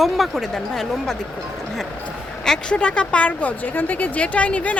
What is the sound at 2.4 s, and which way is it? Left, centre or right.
A woman's voice, centre.